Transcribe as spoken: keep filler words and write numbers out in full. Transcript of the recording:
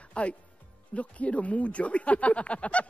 Ay, los quiero mucho.